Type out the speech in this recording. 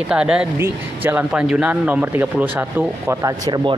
Kita ada di Jalan Panjunan nomor 31 Kota Cirebon.